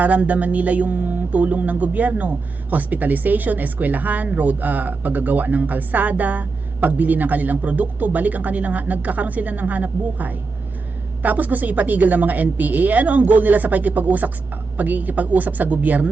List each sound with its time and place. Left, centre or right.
0.0 s speech: right